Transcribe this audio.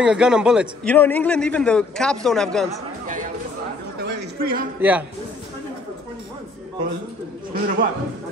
A gun and bullets. You know, in England, even the cops don't have guns. It's free, huh? Yeah. What?